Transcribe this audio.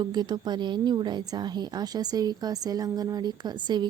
योग्य तो पर्याय निवडायचा आहे. आशा सेविका असेल, अंगणवाडी सेविका.